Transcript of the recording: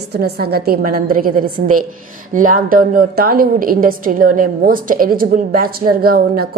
సంగతి మనందరికీ తెలిసిందే. లాక్డౌన్ లో టాలీవుడ్ ఇండస్ట్రీలోనే most eligible bachelor గా ఉన్న